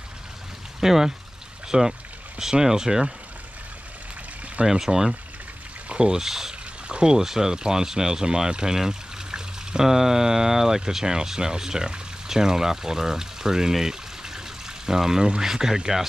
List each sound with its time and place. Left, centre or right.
0.7 s speech: centre
4.6 s speech: centre